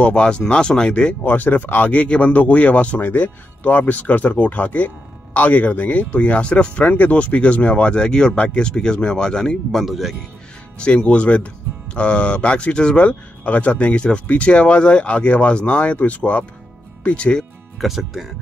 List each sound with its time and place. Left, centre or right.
0.0 s speech: centre
1.2 s speech: left; by 9.6 s centre
9.7 s speech: centre
10.8 s speech: centre
17.7 s speech: centre